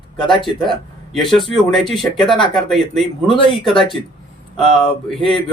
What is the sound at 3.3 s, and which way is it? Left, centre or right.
Speech, left.